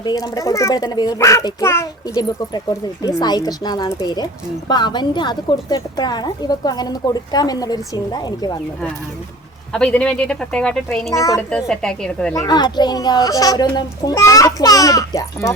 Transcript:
നമ്മുടെ കൊളത്തൂപ്പുഴ തന്നെ വേറൊരു കുട്ടിക്ക് Indian book of records കിട്ടി. സായി കൃഷ്ണ എന്നാണ് പേര്. അപ്പൊ അവന്റെ അത് കൊടുത്തിട്ടപ്പോഴാണ് ഇവക്കും അങ്ങനെ ഒന്ന് കൊടുക്കാം എന്നുള്ളൊരു ചിന്ത എനിക്ക് വന്നത്. അപ്പൊ ഇതിനു വേണ്ടിയിട്ട് പ്രത്യേകമായിട്ട് ട്രെയിനിങ് കൊടുത്ത് സെറ്റാക്കി എടുത്തതല്ലേ? ആ, ട്രെയിനിങ് ഓരോന്നും ഫോൺ അഡിക്റ്റാ. അപ്പൊ.